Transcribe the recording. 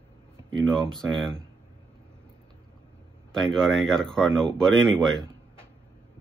You know what I'm saying? Thank God I ain't got a car note. But anyway.